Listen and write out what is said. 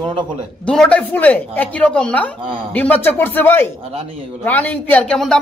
দুটোটাই ফুলে, একই রকম না? ডিম বাচ্চা করছে ভাই, রানিং পেয়ার। কেমন দাম?